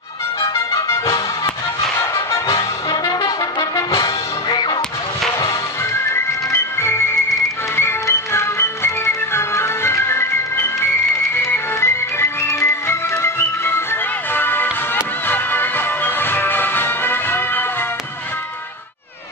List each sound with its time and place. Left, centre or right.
0.4 s music: left
2.5 s music: left
4.5 s music: left
6.0 s music: left